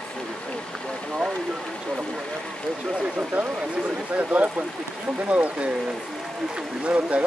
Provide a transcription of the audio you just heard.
Primero te.